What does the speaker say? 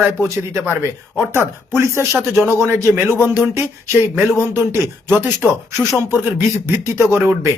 পৌঁছে দিতে পারবে। অর্থাৎ পুলিশের সাথে জনগণের যে মেলবন্ধনটি, সেই মেলবন্ধনটি যথেষ্ট সুসম্পর্কের ভিত্তিতে গড়ে উঠবে।